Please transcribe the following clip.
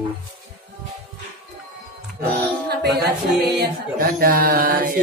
Makasih. Dadah.